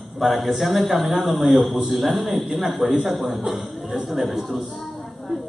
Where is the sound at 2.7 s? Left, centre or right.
Centre.